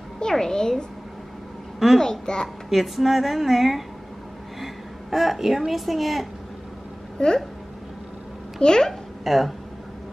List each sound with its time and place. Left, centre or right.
0.3 s speech: centre
2.0 s speech: centre
2.7 s a woman's voice: centre
5.1 s a woman's voice: centre
7.2 s speech: left
8.5 s speech: centre
9.2 s speech: centre